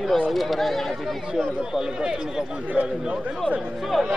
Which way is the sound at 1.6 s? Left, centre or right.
Centre.